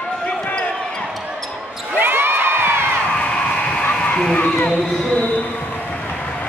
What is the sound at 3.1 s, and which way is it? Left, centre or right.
Crowd, left.